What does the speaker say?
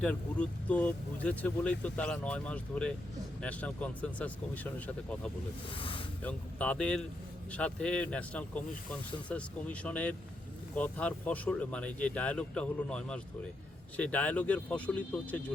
এটার গুরুত্ব বুঝেছে বলেই তো তারা 9 মাস ধরে ন্যাশনাল কনসেনসাস কমিশনের সাথে কথা বলেছে এবং তাদের সাথে ন্যাশনাল কনসেনসাস কমিশনের কথার ফসল, মানে যে ডায়ালগটা হলো 9 মাস ধরে, সেই ডায়ালগের ফসলই তো হচ্ছে।